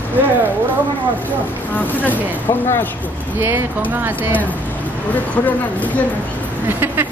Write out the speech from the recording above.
예, 오래간만에 왔죠. 아, 그러게. 건강하시고. 예, 건강하세요. 우리 코로나 이겨냅시다.